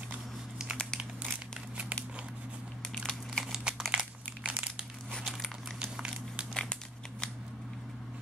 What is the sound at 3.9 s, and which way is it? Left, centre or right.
Crumpling, centre.